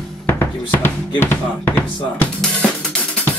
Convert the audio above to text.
Give me some, give me some, give me some.